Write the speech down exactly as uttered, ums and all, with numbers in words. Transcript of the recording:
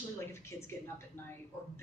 Like if a kid's getting up at night or